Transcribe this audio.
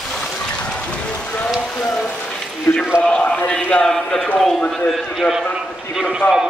Superklasse 8, 9 jaar, Mila Kool met Tiger Faber.